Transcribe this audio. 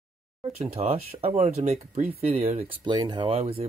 Archintosh, I wanted to make a brief video to explain how I was able